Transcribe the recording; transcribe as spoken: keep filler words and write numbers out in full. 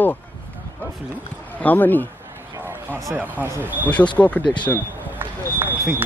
Hopefully. How many? Oh, I can't say, I can't say. What's your score prediction? I think.